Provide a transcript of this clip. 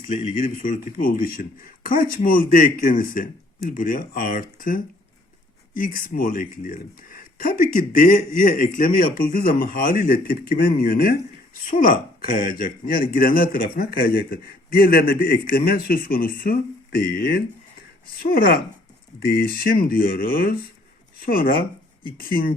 İle ilgili bir soru tipi olduğu için. Kaç mol D eklenirse biz buraya artı X mol ekleyelim. Tabii ki D'ye ekleme yapıldığı zaman haliyle tepkimenin yönü sola kayacaktır. Yani girenler tarafına kayacaktır. Diğerlerine bir ekleme söz konusu değil. Sonra değişim diyoruz. Sonra ikinci.